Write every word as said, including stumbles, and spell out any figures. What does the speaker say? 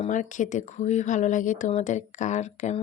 আমার খেতে খুবই ভালো লাগে। তোমাদের কার কেমন?